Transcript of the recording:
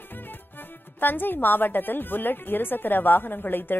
தஞ்சை மாவட்டத்தில் புல்லட் இருசக்கர வாகனங்களை